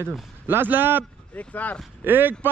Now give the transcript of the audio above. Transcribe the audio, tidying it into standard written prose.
Last lap. 1-4। 1।